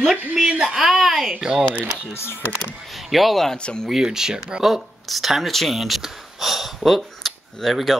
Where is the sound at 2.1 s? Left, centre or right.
Left.